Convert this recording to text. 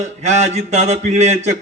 ह्या अजितदादा पिंगळे यांच्या.